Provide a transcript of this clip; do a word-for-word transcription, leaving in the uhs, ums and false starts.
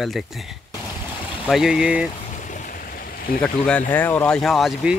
देखते हैं भाई, ये इनका ट्यूबवेल है और आज यहाँ आज भी।